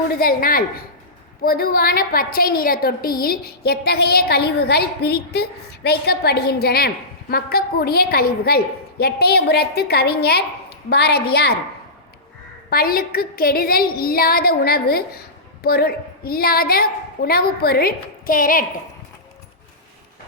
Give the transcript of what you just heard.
கூடுதல் நாள். பொதுவான பச்சை நிற தொட்டியில் எத்தகைய கழிவுகள் பிரித்து வைக்கப்படுகின்றன? மக்கக்கூடிய கழிவுகள். எட்டயபுரத்து கவிஞர் பாரதியார். பல்லுக்கு கெடுதல் இல்லாத உணவுப் பொருள் கேரட்.